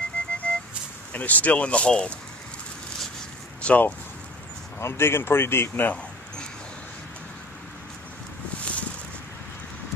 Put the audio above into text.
And it's still in the hole. So I'm digging pretty deep now.